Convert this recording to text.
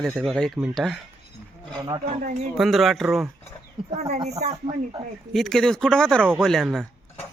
बघा, एक मिनिट हा. 15 18. इतके दिवस कुठं होता राव कोल्यांना?